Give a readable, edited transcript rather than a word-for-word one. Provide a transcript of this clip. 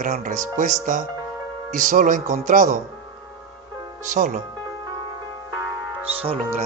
Gran respuesta y solo he encontrado, solo un gran